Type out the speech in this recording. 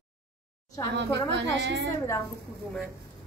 می‌کنه، من تشخیص نمی‌دم رو کدومه.